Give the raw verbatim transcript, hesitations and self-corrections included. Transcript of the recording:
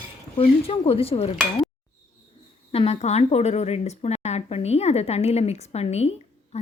கொஞ்சம் கொதிச்சு வரட்டும். நம்ம கார்ன் பவுடர் ஒரு ரெண்டு ஸ்பூன் ஆட் பண்ணி அதை தண்ணியில் மிக்ஸ் பண்ணி.